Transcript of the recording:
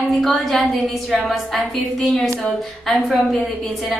I'm Nicole John Denise Ramos. I'm 15 years old. I'm from Philippines and